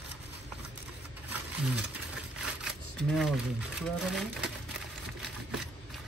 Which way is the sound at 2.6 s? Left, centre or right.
Centre.